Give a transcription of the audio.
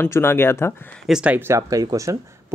चुना गया था। इस टाइप से आपका ये क्वेश्चन।